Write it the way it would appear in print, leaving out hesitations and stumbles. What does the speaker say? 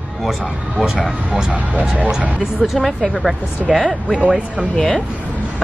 Water, water, water, water, water. This is literally my favorite breakfast to get. We always come here.